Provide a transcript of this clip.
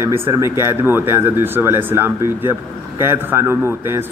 मिस्र में कैद में होते हैं हज़रत यूसुफ अलैहिस्सलाम भी जब कैद खानों में होते हैं।